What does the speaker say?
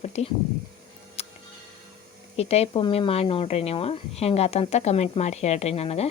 ಈ ಟೈಪ್ ಒಮ್ಮೆ ಮಾಡಿ ನೋಡಿರಿ ನೀವು, ಹೆಂಗಾತಂತ ಕಮೆಂಟ್ ಮಾಡಿ ಹೇಳ್ರಿ ನನಗೆ.